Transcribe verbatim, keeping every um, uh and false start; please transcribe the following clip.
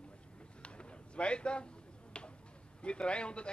Zweiter mit dreihunderteins.